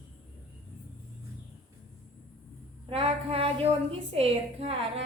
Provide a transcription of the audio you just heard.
ราคาโยนพิเศษค่ะ